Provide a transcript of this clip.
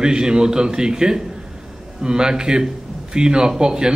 Origini molto antiche, ma che fino a pochi anni